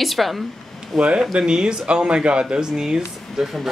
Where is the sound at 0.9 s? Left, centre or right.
Right.